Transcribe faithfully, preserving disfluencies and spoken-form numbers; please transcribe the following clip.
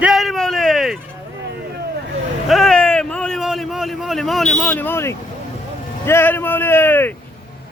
Jai Hari Mauli. A Mauli Mauli Mauli Mauli Mauli Mauli Mauli, Jai Hari Mauli.